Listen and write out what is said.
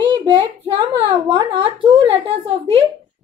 Made from one or two letters of the